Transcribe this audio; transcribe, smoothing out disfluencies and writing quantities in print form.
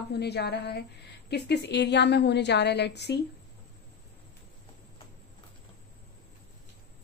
होने जा रहा है, किस किस एरिया में होने जा रहा है, let's see.